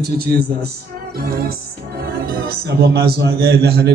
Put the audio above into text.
To Jesus. Siyabonga zwakele. Hallelujah.